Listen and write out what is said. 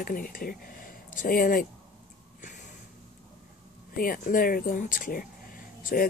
Gonna get clear. So yeah, like, yeah, there we go, it's clear. So yeah.